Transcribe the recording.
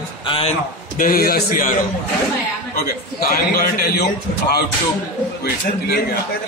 And this is our CRO. Okay, so I'm gonna tell you how to wait. किधर गया?